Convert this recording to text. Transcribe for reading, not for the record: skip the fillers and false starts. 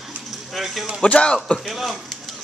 Better kill him. Watch out! Kill him.